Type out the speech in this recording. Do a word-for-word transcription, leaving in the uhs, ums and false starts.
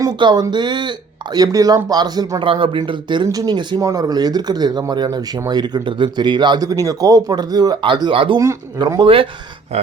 திமுக வந்து எப்படியெல்லாம் அரசியல் பண்ணுறாங்க அப்படின்றது தெரிஞ்சு நீங்கள் சீமான் அவர்களை எதிர்க்கிறது எந்த மாதிரியான விஷயமா இருக்குன்றது தெரியல. அதுக்கு நீங்கள் கோவப்படுறது அது அதுவும் ரொம்பவே.